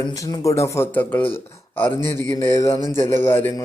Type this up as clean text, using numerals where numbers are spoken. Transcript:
Pension ഗുണഭോക്താക്കൾ അറിഞ്ഞിരിക്കേണ്ട ഏതാനും ചില കാര്യങ്ങൾ.